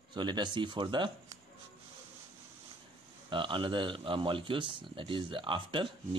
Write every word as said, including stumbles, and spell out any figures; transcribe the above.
So let us see for the uh, another uh, molecules, that is after.